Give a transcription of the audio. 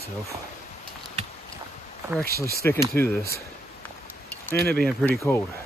For actually sticking to this and it being pretty cold.